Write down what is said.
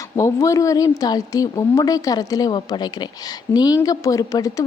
ஒவ்வொருவரையும் தாழ்த்தி உம்முடைய கரத்திலே ஒப்படைக்கிறேன். நீங்கள் பொறுப்படுத்தி.